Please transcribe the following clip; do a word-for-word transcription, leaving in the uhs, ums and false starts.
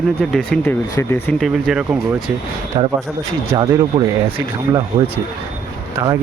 যে dressing table, সেই dressing table যেরকম রয়েছে, তার পাশাপাশি যাদের ওপরে অ্যাসিড হামলা হয়েছে তারা।